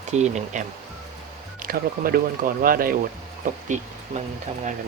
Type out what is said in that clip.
ที่ 1 แอมป์ ครับเราก็มาดูกันก่อนว่าไดโอดปกติมันทำงานแบบ